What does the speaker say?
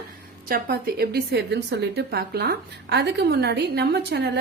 சப்பாத்தி எப்படி செய்யறதுன்னு சொல்லிட்டு பார்க்கலாம். அதுக்கு முன்னாடி நம்ம சேனலை